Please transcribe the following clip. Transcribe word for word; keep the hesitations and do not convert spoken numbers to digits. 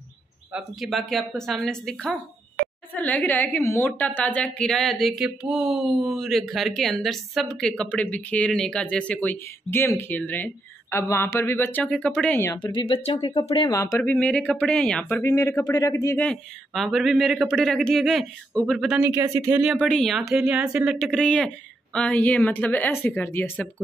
आपकी बाकी आपको सामने से दिखाऊं, ऐसा लग रहा है कि मोटा ताजा किराया दे के पूरे घर के अंदर सबके कपड़े बिखेरने का जैसे कोई गेम खेल रहे हैं। अब वहाँ पर भी बच्चों के कपड़े हैं, यहाँ पर भी बच्चों के कपड़े हैं, वहाँ पर भी मेरे कपड़े हैं, यहाँ पर भी मेरे कपड़े रख दिए गए, वहाँ पर भी मेरे कपड़े रख दिए गए। ऊपर पता नहीं कैसी थैलियाँ पड़ी, यहाँ थैलियाँ ऐसे लटक रही है। आ, ये मतलब ऐसे कर दिया सब कुछ।